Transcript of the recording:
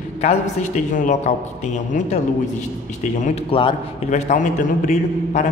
Caso você esteja em um local que tenha muita luz e esteja muito claro, ele vai estar aumentando o brilho para